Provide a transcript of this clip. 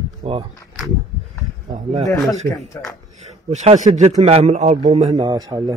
واه الله يرحمه. كانت. وشحال سجلت معاه من الألبوم هنا؟ شحال؟